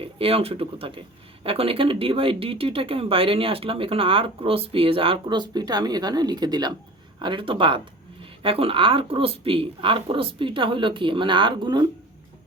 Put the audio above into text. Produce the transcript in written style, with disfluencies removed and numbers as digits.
এই অংশটুকু থাকে। এখন এখানে ডি বাই ডিটিটাকে আমি বাইরে নিয়ে আসলাম। এখানে আর ক্রস পি, এই যে আর ক্রস পিটা আমি এখানে লিখে দিলাম, আর এটা তো বাদ। এখন আর ক্রস পি, আর ক্রস পিটা হইলো কি, মানে আর গুণন।